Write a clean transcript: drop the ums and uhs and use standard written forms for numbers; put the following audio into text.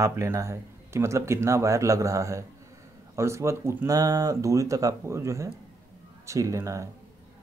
नाप लेना है कि मतलब कितना वायर लग रहा है, और उसके बाद उतना दूरी तक आपको जो है छील लेना है।